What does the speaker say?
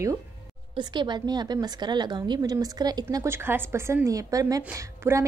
उसके बाद मैं यहाँ पे मस्करा लगाऊंगी। मुझे मस्करा इतना कुछ खास पसंद नहीं है, पर मैं पूरा।